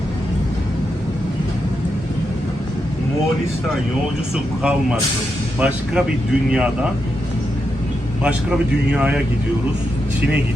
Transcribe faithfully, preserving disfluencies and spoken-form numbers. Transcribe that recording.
Moğolistan yolcusu kalmasın. Başka bir dünyadan başka bir dünyaya gidiyoruz. Çin'e gidiyoruz.